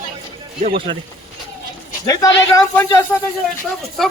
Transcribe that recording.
दे घोषणा दे. जैताणे ग्रामपंचायत सदस्य.